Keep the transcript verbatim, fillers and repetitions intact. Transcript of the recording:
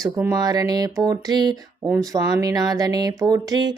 சுகுமாரனே போற்றி. ஓம் சுவாமிநாதனே போற்றி.